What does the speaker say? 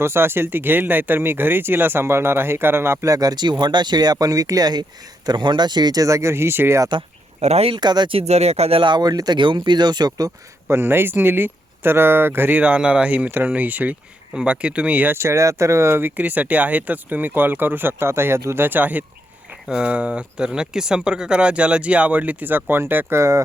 भरोसा असेल ती घेईल, नाही तर मी घरीच हिला सांभाळणार आहे, कारण आपल्या घरची होंडा शेळी आपण विकली आहे. तर होंडा शेळीच्या जागेवर ही शेळी आता राहील. कदाचित जर एखाद्याला आवडली तर घेऊन पी जाऊ शकतो, पण नाहीच नेली तर घरी राहणार आहे मित्रांनो ही शेळी. बाकी तुम्ही ह्या शेळ्या तर विक्रीसाठी आहेतच, तुम्ही कॉल करू शकता. आता ह्या दुधाच्या आहेत, तर नक्कीच संपर्क करा. ज्याला जी आवडली तिचा कॉन्टॅक्ट.